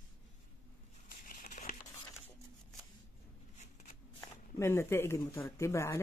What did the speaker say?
ما النتائج المترتبة على